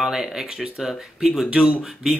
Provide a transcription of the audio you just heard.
All that extra stuff. People do be